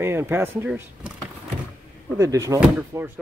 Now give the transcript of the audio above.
And passengers with additional underfloor storage.